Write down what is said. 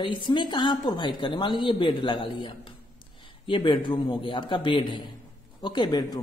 इसमें कहाँ प्रोवाइड करें, मान लीजिए बेड लगा लिए आप, ये बेडरूम हो गया आपका, बेड है, ओके बेडरूम।